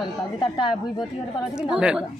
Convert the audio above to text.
ଯେ ତାରଟା ଭୁଇ ବତି କରି ଅଛି କି ନା?